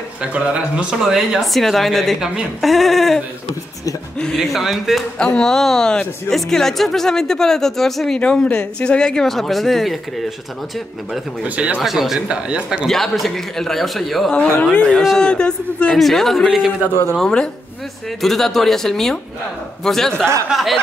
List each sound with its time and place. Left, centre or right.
0.2 s speech: centre
4.2 s speech: centre
5.2 s speech: centre
11.4 s speech: centre
11.8 s speech: centre
12.8 s speech: centre
14.3 s speech: centre
14.9 s speech: centre
15.1 s speech: centre
17.1 s speech: centre